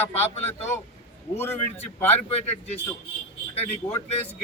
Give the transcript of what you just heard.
పాపలతో ఊరు విడిచి పారిపోయేటట్టు చేసావు. అంటే నీకు ఓట్లేసి.